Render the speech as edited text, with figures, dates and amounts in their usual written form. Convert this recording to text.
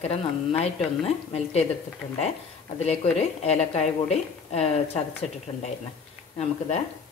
ശർക്കര നന്നായിട്ടൊന്ന് മെൽറ്റ് ചെയ്തെടുത്തിട്ടുണ്ട്. അതിലേക്കൊരു ഏലക്കായ കൂടി ചതച്ചിട്ടിട്ടുണ്ടായിരുന്നു. നമുക്കിത്.